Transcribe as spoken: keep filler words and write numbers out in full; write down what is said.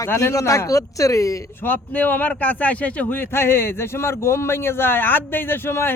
জানেন কি কথা না? করছে রে? স্বপ্নেও আমার কাছে এসে এসে হয়ে থাকে, যে সময় গম ভেঙে যায় আর দেয় যে সময়।